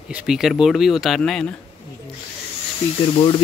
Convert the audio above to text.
Speaker board भी उतारना है ना, स्पीकर बोर्ड भी।